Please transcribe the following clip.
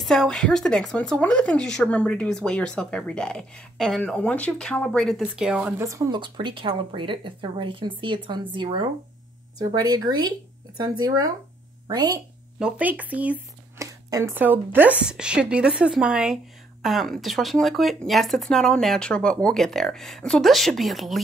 So here's the next one. So one of the things you should remember to do is weigh yourself every day. And once you've calibrated the scale, and this one looks pretty calibrated, if everybody can see, it's on zero. Does everybody agree? It's on zero, right? No fakesies. And so this should be, this is my dishwashing liquid. Yes, it's not all natural, but we'll get there. And so this should be at